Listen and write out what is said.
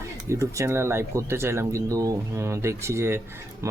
YouTube চ্যানেলে live করতে চাইলাম, কিন্তু দেখছি যে।